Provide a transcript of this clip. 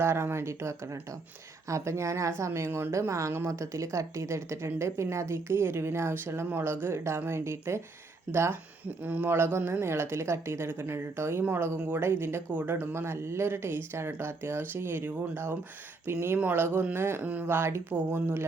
ചൂടാറാൻ വേണ്ടിയിട്ട് വെക്കണം കേട്ടോ. അപ്പം ഞാൻ ആ സമയം കൊണ്ട് മാങ്ങ മൊത്തത്തിൽ കട്ട് ചെയ്തെടുത്തിട്ടുണ്ട്. പിന്നെ അതിലേക്ക് എരിവിന് ആവശ്യമുള്ള മുളക് ഇടാൻ വേണ്ടിയിട്ട് ഇതാ മുളകൊന്ന് നീളത്തിൽ കട്ട് ചെയ്തെടുക്കുന്നുണ്ട് കേട്ടോ. ഈ മുളകും കൂടെ ഇതിന്റെ കൂടെ ഇടുമ്പോൾ നല്ലൊരു ടേസ്റ്റാണ് കേട്ടോ. അത്യാവശ്യം എരിവും ഉണ്ടാവും. പിന്നെ ഈ മുളകൊന്ന് വാടി പോകുമൊന്നുമില്ല.